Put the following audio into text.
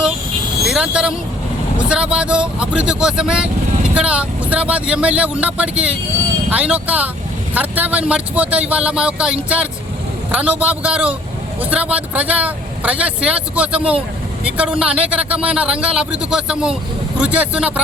నిరంతరం హుజురాబాదు అభివృద్ధి కోసమే ఇక్కడ హుజురాబాద్ ఎమ్మెల్యే ఉన్నప్పటికీ ఆయన యొక్క కర్తవ్యాన్ని మర్చిపోతే ఇవాళ మా యొక్క ఇన్ఛార్జ్ ప్రణవ్ బాబు గారు హుజురాబాద్ ప్రజా శ్రేయస్సు కోసము ఇక్కడ ఉన్న అనేక రకమైన రంగాల అభివృద్ధి కోసము కృషి చేస్తున్న.